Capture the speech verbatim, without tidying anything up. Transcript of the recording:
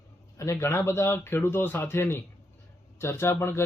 અને ઘણા બધા ખેડૂતો સાથેની ચર્ચા પણ કરી.